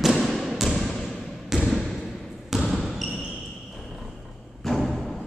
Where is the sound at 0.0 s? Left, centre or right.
Centre.